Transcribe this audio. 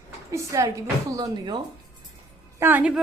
Misler gibi kullanıyor. Yani böyle.